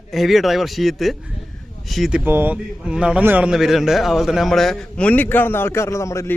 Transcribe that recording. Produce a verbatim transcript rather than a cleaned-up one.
Heavy driver sheath sheath ഇപ്പോൾ നടന്ന് നടന്ന് വരുന്നുണ്ട്. അതുപോലെ തന്നെ നമ്മുടെ മുന്നിൽ കാണുന്ന ആൾക്കാരെല്ലാം നമ്മുടെ.